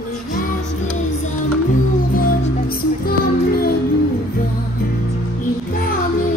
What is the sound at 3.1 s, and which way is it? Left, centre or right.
Music, left.